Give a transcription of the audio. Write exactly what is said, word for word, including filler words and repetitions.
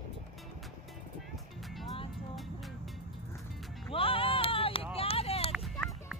One, two, three. Wow, you got it!